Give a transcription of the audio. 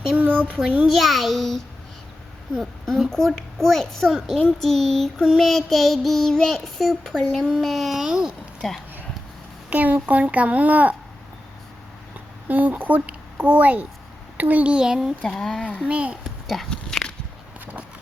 แตงโมผลใหญ่ มังคุดกล้วยส้มลิ้นจี่คุณแม่ใจดีแวะซื้อผลไม้ จ้ะ แก้วมังกรกับเงาะมังคุดกล้วย ทุเรียน จ้า แม่ จ้ะ